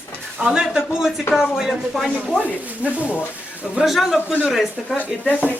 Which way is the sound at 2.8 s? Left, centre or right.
Right.